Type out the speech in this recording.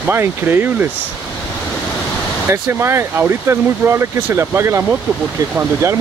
Mae, increíbles. Ese mae, ahorita es muy probable que se le apague la moto, porque cuando ya el